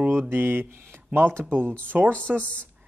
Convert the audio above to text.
Through the multiple sources.